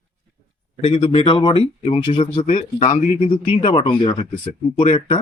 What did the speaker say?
এটা কিন্তু metal body এবং সে সাথে সাথে ডান দিকে কিন্তু তিনটা বাটন দেওয়া থাকতেছে, উপরে একটা।